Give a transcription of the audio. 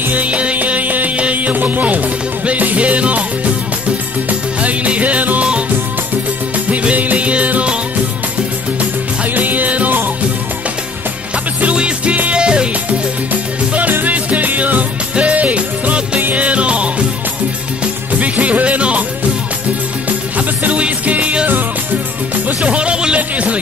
يا يا يا يا يا يا مامو بيني هنا حيني هنا بيني هنا حيني هنا حبس الويسكي صار الريسكي اي صرات لي هنا بيكي هنا حبس الويسكي بالشهرة ولا قيسني.